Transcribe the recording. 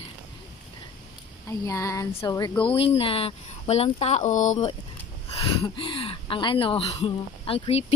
Ayan, so we're going na. Walang tao. Ang ano, ang creepy.